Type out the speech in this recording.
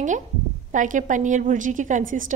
ताकि पनीर भुर्जी की कंसिस्टेंसी।